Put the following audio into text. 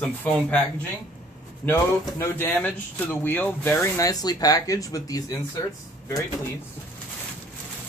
Some foam packaging. No damage to the wheel. Very nicely packaged with these inserts. Very pleased.